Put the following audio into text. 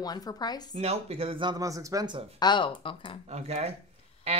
One for price? No, because it's not the most expensive. Oh, okay. Okay.